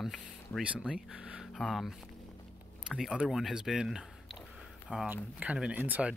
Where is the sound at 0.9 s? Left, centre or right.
Centre.